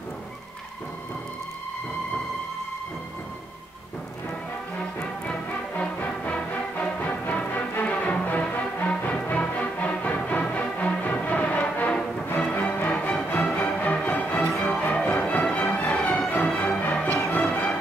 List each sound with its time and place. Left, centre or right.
5.8 s music: left
14.4 s music: centre
14.8 s music: left